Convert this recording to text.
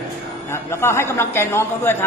นะแล้วก็ให้กำลังใจน้องเขาด้วย